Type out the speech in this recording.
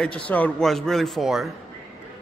Episode was really for.